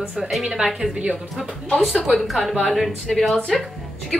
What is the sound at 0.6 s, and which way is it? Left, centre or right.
Speech, right.